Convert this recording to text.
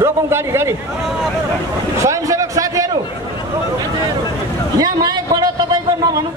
रोकौँ गाडी गाडी। स्वयंसेवक साथीहरू, यहाँ माइकबाट तपाईँको नभन्नु।